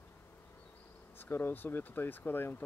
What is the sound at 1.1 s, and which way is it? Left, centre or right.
Speech, left.